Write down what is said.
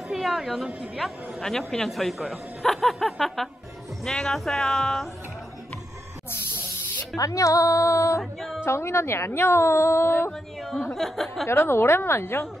PR 연홍TV야? 아니요, 그냥 저희 거요. 안녕히 가세요. 안녕. 안녕. 정민 언니 안녕. 오랜만이요. 여러분 오랜만이죠?